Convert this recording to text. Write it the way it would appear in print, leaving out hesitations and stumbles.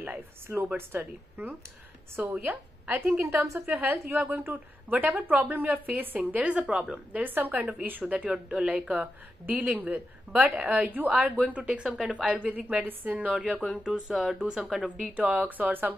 Life, slow but steady. So yeah, I think in terms of your health, you are going to, whatever problem you are facing, there is a problem, there is some kind of issue that you're dealing with, but you are going to take some kind of Ayurvedic medicine, or you are going to do some kind of detox or some